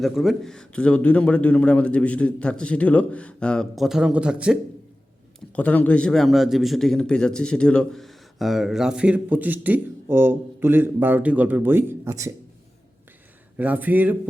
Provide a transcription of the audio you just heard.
করবেন। চলে যাবো 2 নম্বরে। 2 নম্বরে আমাদের যে বিষয়টি থাকছে সেটি হলো কথার অঙ্ক থাকছে। কথার অঙ্ক হিসেবে আমরা যে বিষয়টি এখানে পেয়ে যাচ্ছি সেটি হলো রাফির 25টি ও তুলির 12টি গল্পের বই আছে। রাফির